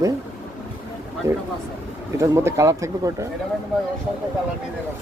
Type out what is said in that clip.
এটার মধ্যে কালার থাকবে কয়টা? এটা মানে ভাই অসংখ্য কালার ডিজাইন আছে।